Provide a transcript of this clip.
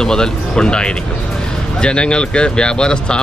മുതൽ ഉണ്ടായിരിക്കും. ജനങ്ങൾക്ക് വ്യാപാര സ്ഥാപന.